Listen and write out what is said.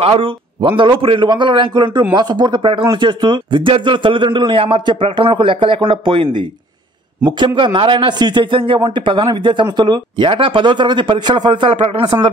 6, 100 లోపు 200 ర్యాంకులంటూ మోసపూరిత ప్రకటనలు చేస్తూ విద్యార్థుల తల్లిదండ్రులను ఏమార్చే ప్రకటనలకు లెక్క లేకుండా పోయింది. ముఖ్యంగా నారాయణ, శ్రీ చైతన్య వంటి ప్రధాన విద్యా సంస్థలు ఏటా 10వ తరగతి పరీక్షల ఫలితాల ప్రకటన సందర్భంగా.